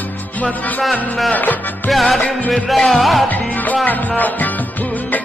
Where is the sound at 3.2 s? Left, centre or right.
Left.